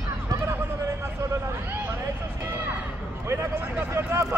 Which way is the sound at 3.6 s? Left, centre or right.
Right.